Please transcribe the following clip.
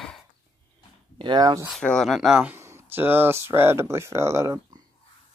Yeah, I'm just feeling it now. Just randomly feeling it.